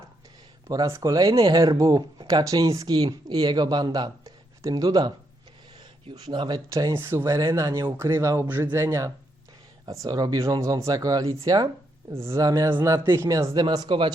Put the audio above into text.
Po raz kolejny herbu Kaczyński i jego banda, w tym Duda. Już nawet część suwerena nie ukrywa obrzydzenia. A co robi rządząca koalicja? Zamiast natychmiast zdemaskować